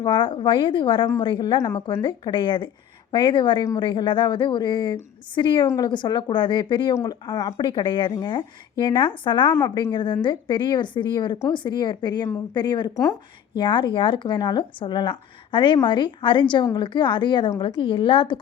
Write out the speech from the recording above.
வயது வரமுறைகள்லாம் நமக்கு வந்து கிடையாது. வயது வரைமுறைகள், அதாவது ஒரு சிறியவங்களுக்கு சொல்லக்கூடாது, பெரியவங்களுக்கு அப்படி கிடையாதுங்க. ஏன்னா சலாம் அப்படிங்கிறது வந்து பெரியவர் சிறியவருக்கும், சிறியவர் பெரியவருக்கும், யார் யாருக்கு வேணாலும் சொல்லலாம். அதே மாதிரி அறிஞ்சவங்களுக்கு அறியாதவங்களுக்கு எல்லாத்துக்கும்.